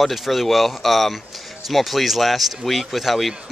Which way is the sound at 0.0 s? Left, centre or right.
Centre.